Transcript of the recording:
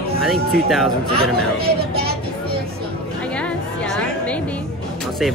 I think 2,000 is a good amount. I guess, yeah, maybe. I'll save.